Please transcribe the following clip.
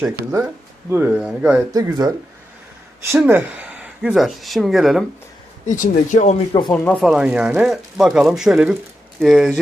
Şekilde duruyor yani, gayet de güzel. Şimdi güzel. Şimdi gelelim içindeki o mikrofonuna falan yani. Bakalım şöyle bir